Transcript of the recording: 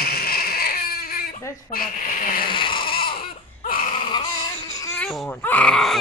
Deixa eu filmar. Pode.